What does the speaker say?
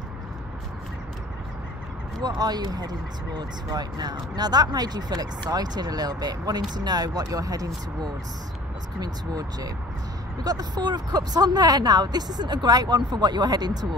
What are you heading towards right now? Now that made you feel excited a little bit, wanting to know what you're heading towards, what's coming towards you. We've got the Four of Cups on there now. This isn't a great one for what you're heading towards.